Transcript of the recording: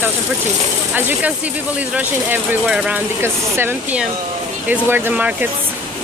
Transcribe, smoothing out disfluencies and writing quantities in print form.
2014. As you can see, people is rushing everywhere around because 7 p.m. is where the markets